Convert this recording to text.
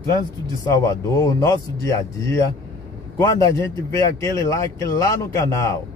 Trânsito de Salvador, o nosso dia a dia. Quando a gente vê aquele like lá no canal.